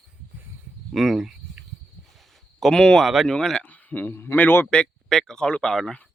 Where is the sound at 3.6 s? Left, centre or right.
Left.